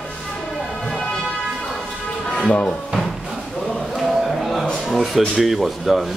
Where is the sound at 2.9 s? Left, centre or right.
Centre.